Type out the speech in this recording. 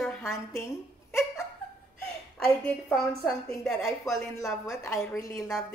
Hunting. I did found something that I fall in love with. I really love.